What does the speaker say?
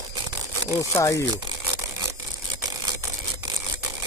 Ou saiu?